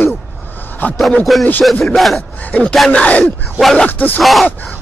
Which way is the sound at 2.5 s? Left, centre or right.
Left.